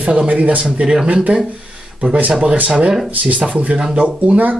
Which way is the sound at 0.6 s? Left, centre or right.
Right.